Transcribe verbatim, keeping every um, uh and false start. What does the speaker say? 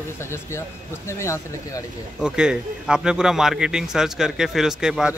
भी सजेस्ट किया, उसने भी यहाँ से लेके गाड़ी गया। ओके, आपने पूरा मार्केटिंग सर्च करके फिर उसके बाद।